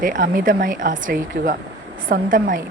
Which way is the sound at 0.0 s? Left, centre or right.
Right.